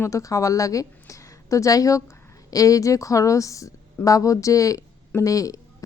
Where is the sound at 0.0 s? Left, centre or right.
Left.